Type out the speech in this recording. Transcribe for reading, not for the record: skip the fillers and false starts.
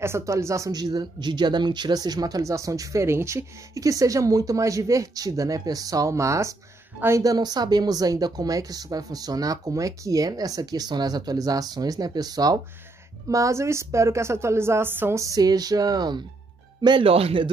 Essa atualização de Dia da Mentira seja uma atualização diferente e que seja muito mais divertida, né, pessoal? Mas ainda não sabemos ainda como é que isso vai funcionar, como é que é essa questão das atualizações, né, pessoal? Mas eu espero que essa atualização seja melhor, né, do